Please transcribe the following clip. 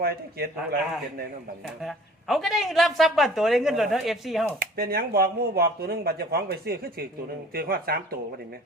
ล่อยแต่เกียรติดูหลายเป็นในน้ำบัดนี้ เอาก็ได้รับทรัพย์บ้านตัวได้เงินหล่นเนาะ FC เฮา เป็นหยังบอกหมู่บอกตัวหนึงบัดเจ้าของไปซื้อคือถือตัวหนึงถือฮอดสามตัวบัดนี้แหม